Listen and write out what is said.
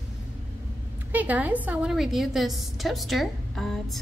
Hey guys, I want to review this toaster. It's